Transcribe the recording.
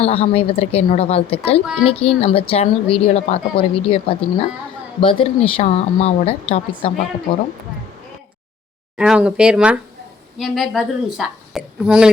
நாளாக அமைவதற்கு என்னோட வாழ்த்துக்கள். இன்றைக்கி நம்ம சேனல் வீடியோவில் பார்க்க போகிற வீடியோ பார்த்தீங்கன்னா பத்ர் நிஷா அம்மாவோட டாபிக் தான் பார்க்க போகிறோம். உங்கள் பேருமா? என் பேர் பத்ரு நிஷா. உங்களுக்கு.